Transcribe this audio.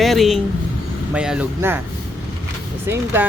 Bearing, may alog na. At the same time,